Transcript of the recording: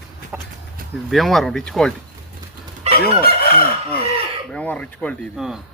ఇది Bhimavaram rich quality. Bhimavaram. Bhimavaram rich quality ఇది.